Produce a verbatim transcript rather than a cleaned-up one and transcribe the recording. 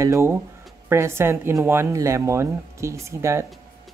Yellow present in one lemon. Okay, see that?